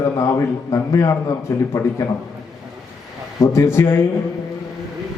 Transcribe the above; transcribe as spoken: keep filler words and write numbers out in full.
നാവിൽ നന്മയാണെന്ന് നാം ചൊല്ലി പഠിക്കണം. അപ്പോൾ തീർച്ചയായും.